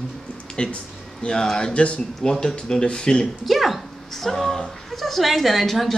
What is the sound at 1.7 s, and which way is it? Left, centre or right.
Speech, left.